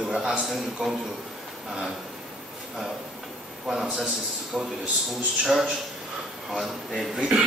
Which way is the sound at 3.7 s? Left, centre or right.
Centre.